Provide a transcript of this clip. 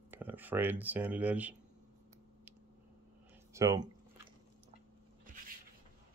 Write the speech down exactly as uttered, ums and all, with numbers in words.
Kind of frayed sanded edge. So